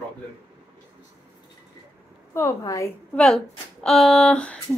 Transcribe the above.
Problem. Oh bhai. Well,